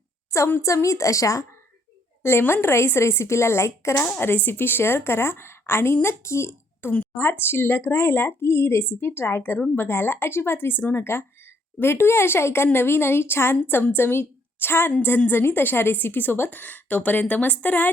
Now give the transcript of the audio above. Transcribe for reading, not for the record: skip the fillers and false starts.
चमचमीत अशा lemon rice रेसिपीला लाईक करा, रेसिपी शेअर करा आणि नक्की तुमचा भात शिल्लक राहिला की ही रेसिपी ट्राय करून बघायला अजिबात विसरू नका. भेटूया अशा एका नवीन आणि छान चमचमीत छान झणझणीत अशा रेसिपीसोबत. तोपर्यंत मस्त राहा.